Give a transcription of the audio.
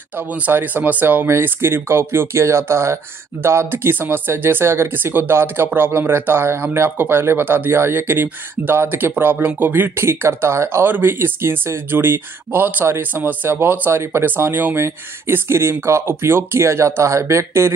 तब उन सारी समस्याओं में इस क्रीम का उपयोग किया जाता है। दाद की समस्या, जैसे अगर किसी को दाद का प्रॉब्लम रहता है, हमने आपको पहले बता दिया, ये क्रीम दाद के प्रॉब्लम को भी ठीक करता है। और भी स्किन से जुड़ी बहुत सारी समस्या, बहुत सारी परेशानियों में इस क्रीम का उपयोग किया जाता है। बैक्टीरिया।